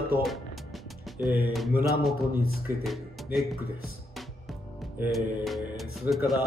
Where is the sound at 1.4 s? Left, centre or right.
Centre.